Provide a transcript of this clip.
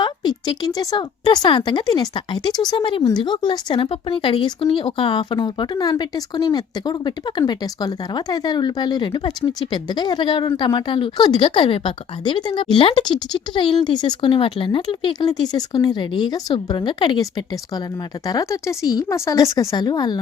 పిచ్చెక్కించేసావు, ప్రశాంతంగా తినేస్తా. అయితే చూసా మరి, ముందుగా ఒక గ్లాస్ శనగపప్పుని కడిగేసుకుని ఒక half an hour పాటు నానబెట్టేసుకుని మెత్తగా ఉడకబెట్టి పక్కన పెట్టేసుకోవాలి. తర్వాత 5-6 ఉల్లిపాయలు, 2 పచ్చిమిర్చి, పెద్దగా ఎర్రగా ఉన్న టమాటాలు, కొద్దిగా కరివేపాకు. అదే విధంగా ఇలాంటి చిట్టి చిట్టి రొయ్యలను తీసేసుకుని వాటిలన్నిటి పీకల్ని తీసేసుకుని రెడీగా శుభ్రంగా కడిగేసి పెట్టేసుకోవాలన్నమాట. తర్వాత వచ్చేసి ఈ మసాలా, గసగసాలు, అల్లం.